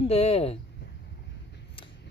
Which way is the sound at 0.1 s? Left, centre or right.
Left.